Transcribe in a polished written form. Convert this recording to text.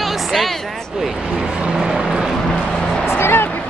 No sense. Exactly. Skirt up.